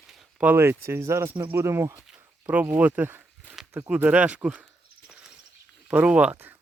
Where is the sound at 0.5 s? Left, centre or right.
Right.